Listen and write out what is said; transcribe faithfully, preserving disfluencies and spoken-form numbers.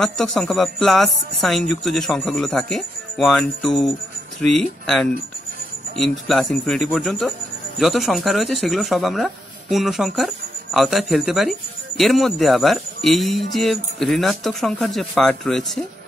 ধনাত্মক সংখ্যা বা প্লাস সাইন যুক্ত যে সংখ্যাগুলো থাকে, one two three and in plus infinity পর্যন্ত যত সংখ্যা রয়েছে সেগুলো সব আমরা পূর্ণ সংখ্যার আওতায় ফেলতে পারি। এর মধ্যে আবার এই যে ঋণাত্মক সংখ্যার যে পার্ট রয়েছে।